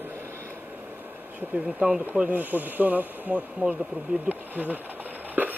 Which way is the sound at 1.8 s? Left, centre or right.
Centre.